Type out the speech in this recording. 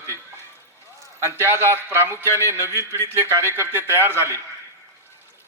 आणि त्यात आज प्रामुख्याने नवीन पिढीतले कार्यकर्ते तयार झाले.